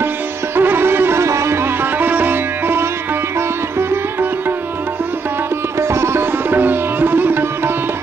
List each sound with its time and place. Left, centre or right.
0.6 s music: right
5.8 s sitar: right